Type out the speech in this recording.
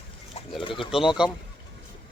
എന്തെങ്കിലുമൊക്കെ കിട്ടുമോ നോക്കാം.